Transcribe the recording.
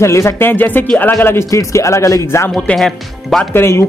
ले सकते हैं। जैसे कि अलग अलग स्टेट्स के अलग अलग एग्जाम होते हैं। बात करें।